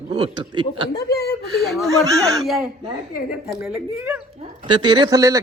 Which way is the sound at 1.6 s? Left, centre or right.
Centre.